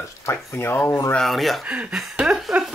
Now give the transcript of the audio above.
Fight for your own around here.